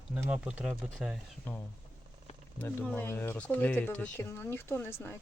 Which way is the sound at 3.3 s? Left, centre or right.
Centre.